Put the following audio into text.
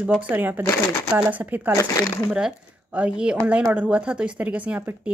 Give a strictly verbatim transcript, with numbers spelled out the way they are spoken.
Box और यहाँ पे देखो काला सफ़ेद काला सफ़ेद घूम रहा है। और ये ऑनलाइन ऑर्डर हुआ था, तो इस तरीके से यहाँ पे।